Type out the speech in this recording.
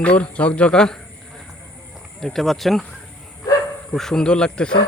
সুন্দর ঝকঝকা দেখতে পাচ্ছেন, খুব সুন্দর লাগতেছে।